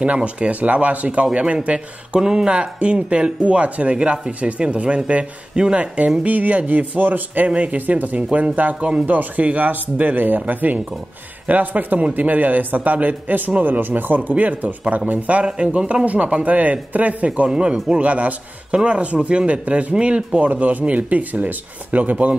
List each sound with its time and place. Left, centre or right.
0.0 s speech: right
2.1 s a man's voice: centre
17.5 s speech: centre
18.0 s speech: right
22.1 s speech: right